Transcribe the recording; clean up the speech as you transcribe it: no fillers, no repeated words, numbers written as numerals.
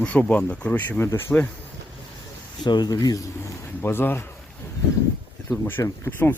Ну що, банда, коротше, ми дійшли. Все, ось до в'їзду в базар. І тут машина Туксон.